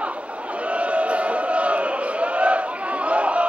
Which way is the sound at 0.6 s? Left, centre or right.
Right.